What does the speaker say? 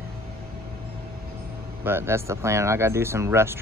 But that's the plan. I gotta do some rust